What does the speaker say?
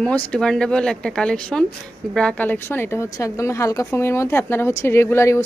Most demandable একটা collection, bra collection. এটা হচ্ছে একদম হালকা ফোমের মধ্যে, আপনারা হচ্ছে রেগুলার ইউজ।